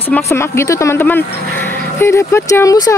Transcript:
Semak-semak gitu teman-teman. Dapat jambu.